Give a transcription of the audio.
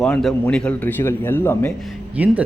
வாழ்ந்த முனிகள் ரிஷிகள் எல்லாமே இந்த